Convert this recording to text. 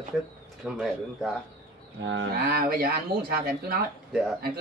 Thích Khmer chúng ta. À, bây giờ anh muốn sao thì anh cứ nói. Dạ. Anh cứ.